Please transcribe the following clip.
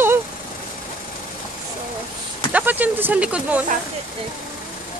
Dapat yun sa likod muna.